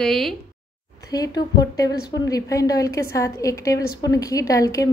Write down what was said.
गई। 3 to 4 tablespoon refined oil के साथ 1 टेबलस्पून घी डाल के।